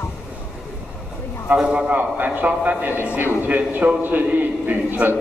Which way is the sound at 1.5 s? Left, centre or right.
Centre.